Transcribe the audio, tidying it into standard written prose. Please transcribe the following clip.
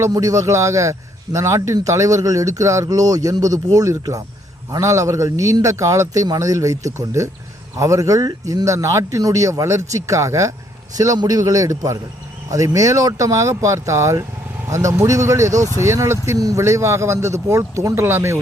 முடிவுகளாக இந்த நாட்டின் தலைவர்கள் எடுக்கிறார்களோ என்பது போல் இருக்கலாம். ஆனால் அவர்கள் நீண்ட காலத்தை மனதில் வைத்துக்கொண்டு அவர்கள் இந்த நாட்டினுடைய வளர்ச்சிக்காக சில முடிவுகளை எடுப்பார்கள். அதை மேலோட்டமாக பார்த்தால் அந்த முடிவுகள் ஏதோ சுயநலத்தின் விளைவாக வந்தது போல் தோன்றலாமே.